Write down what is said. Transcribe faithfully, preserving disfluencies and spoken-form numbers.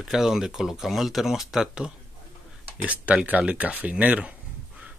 Acá donde colocamos el termostato está el cable café y negro.